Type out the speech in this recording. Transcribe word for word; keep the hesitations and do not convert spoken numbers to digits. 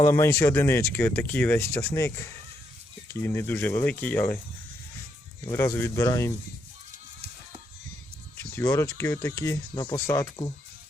Але менше одинички. Отакий весь часник, який не дуже великий, але одразу відбираємо четвірочки отакі на посадку.